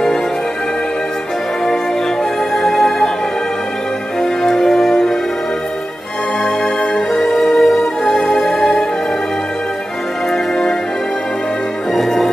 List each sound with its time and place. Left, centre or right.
2.5 s music: centre
4.2 s music: centre
7.2 s music: centre
11.9 s music: centre